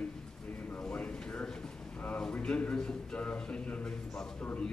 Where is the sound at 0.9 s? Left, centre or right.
Left.